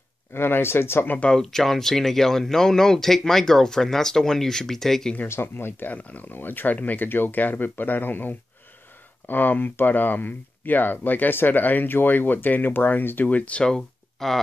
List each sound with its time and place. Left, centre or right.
0.3 s speech: left
1.3 s speech: centre
5.3 s speech: left
5.9 s speech: left
13.7 s speech: centre